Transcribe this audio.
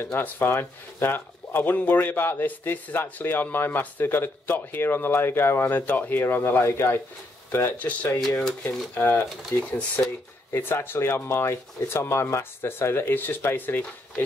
That's fine. Now, I wouldn't worry about this. This is actually on my master. Got a dot here on the logo and a dot here on the logo. But just so you can see, it's actually on my master. So that it's just basically,